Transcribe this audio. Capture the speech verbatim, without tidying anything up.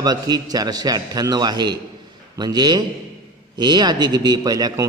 बाकी चारशे अठ्ठ्याण्णव आहे. म्हणजे ए अधिक बी पहिल्या कंस.